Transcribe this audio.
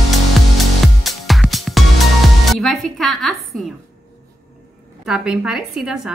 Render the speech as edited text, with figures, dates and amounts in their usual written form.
E vai ficar assim, ó. Tá bem parecida já,